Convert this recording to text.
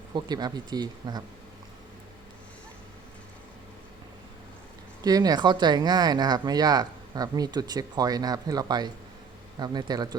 พวกเกม RPG นะครับ เกมเนี่ยเข้าใจง่ายนะครับ ไม่ยากนะครับ มีจุด checkpoint นะครับ ให้เราไปนะครับในแต่ละจุด